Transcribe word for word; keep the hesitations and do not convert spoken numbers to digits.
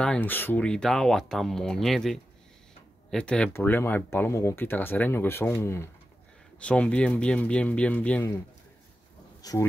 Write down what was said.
Ensuritado hasta moñete. Este es el problema del palomo conquista cacereño, que son, son bien, bien, bien, bien, bien.